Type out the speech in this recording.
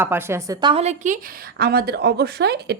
পাশে আছে। তাহলে কি আমাদের অবশ্যই এটা।